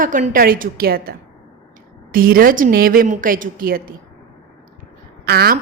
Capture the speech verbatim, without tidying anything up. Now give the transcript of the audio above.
કંટાળી ચૂક્યા હતા. ધીરજ નેવે મુકાઈ ચૂકી હતી. આમ.